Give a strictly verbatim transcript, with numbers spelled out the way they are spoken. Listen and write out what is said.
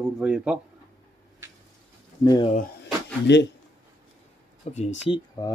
Vous le voyez pas, mais euh, il est, hop, viens ici.